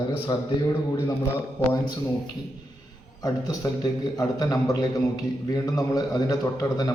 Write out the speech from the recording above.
വളരെ ശ്രദ്ധയോടുകൂടി നമ്മൾ ആ പോയിൻറ്റ്സ് നോക്കി അടുത്ത സ്ഥലത്തേക്ക് അടുത്ത നമ്പറിലേക്ക് നോക്കി വീണ്ടും നമ്മൾ അതിന്റെ തൊട്ടടുത്ത.